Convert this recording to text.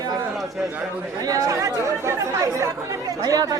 সারা জীবনের জন্য পাইছে, এখন আর tension নাই।